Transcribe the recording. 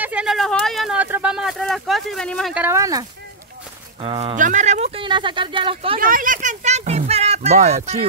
Haciendo los hoyos, nosotros vamos a traer las cosas y venimos en caravana. Ah. Yo me rebusco y ir a sacar ya las cosas. Yo soy la cantante para Vaya, chivo.